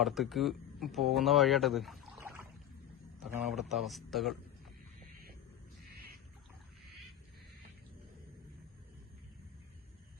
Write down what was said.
അടുത്തേക്ക് പോകുന്ന വഴിയാട്ടത്. ഇതൊക്കെയാണ് അവിടുത്തെ അവസ്ഥകൾ.